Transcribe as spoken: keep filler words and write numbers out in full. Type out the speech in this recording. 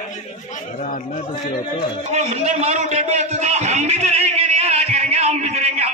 अरे आदमी तो क्या होता है? वो अंदर मारो डेडो तो हम भी तो रहेंगे नहीं यार, राज करेंगे, हम भी तो रहेंगे।